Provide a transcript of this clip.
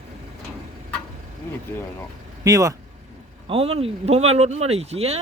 นี่เจอเนาะ มีบ่เอามันผมว่ารถมันบ่ได้เสีย